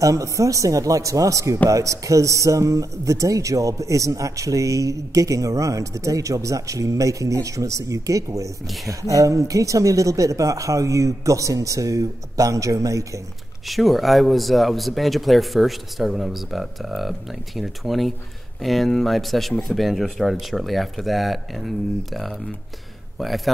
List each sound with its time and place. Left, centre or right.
0.0 s speech: right
13.7 s a man's voice: centre